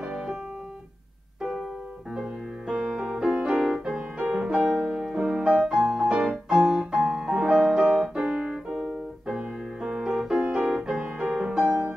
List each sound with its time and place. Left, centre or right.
2.7 s music: centre
3.3 s music: centre
7.3 s music: centre
8.6 s piano: centre
11.1 s music: centre